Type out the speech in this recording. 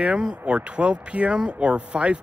a.m. or 12 p.m. or 5